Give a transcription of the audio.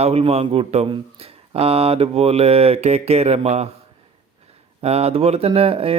രാഹുൽ മാങ്കൂട്ടം, അതുപോലെ KK Rama, അതുപോലെ തന്നെ.